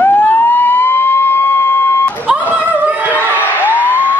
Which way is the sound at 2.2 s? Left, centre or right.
Centre.